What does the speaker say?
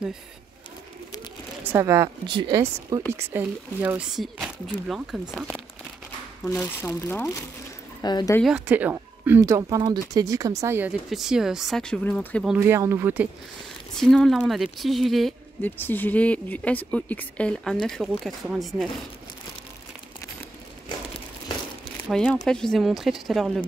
Ça va du S au XL. Il y a aussi du blanc comme ça. On a aussi en blanc. D'ailleurs, en parlant de Teddy comme ça, il y a des petits sacs, je vais vous les montrer, bandoulière en nouveauté. Sinon, là, on a des petits gilets. Des petits gilets du S au XL à 9,99 €. Vous voyez, en fait, je vous ai montré tout à l'heure le